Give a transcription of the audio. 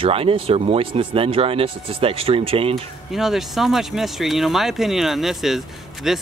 Dryness or moistness then dryness? It's just that extreme change. You know, there's so much mystery. You know, my opinion on this is this